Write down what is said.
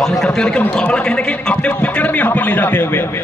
करते हुए, लेकिन मुकाबला कहने के अपने पकड़ में यहाँ पर ले जाते हुए।